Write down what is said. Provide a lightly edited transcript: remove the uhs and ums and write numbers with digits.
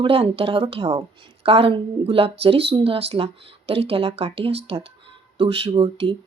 थोड्या अंतरावर ठेवावं, कारण गुलाब जरी सुंदर असला तरी त्याला काटे असतात. तुळशीभोवती.